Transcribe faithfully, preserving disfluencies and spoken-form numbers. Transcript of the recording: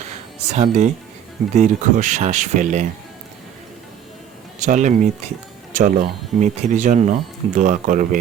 সাদি দীর্ঘ শ্বাস ফেলে। চলে মিথি, চলো মিথির জন্য দোয়া করবে।